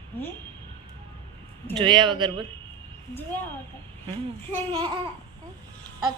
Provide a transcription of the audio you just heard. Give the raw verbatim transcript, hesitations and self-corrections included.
જોયા વગર બોલ. જોયા વગર. હમ.